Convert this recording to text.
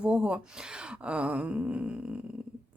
Нового.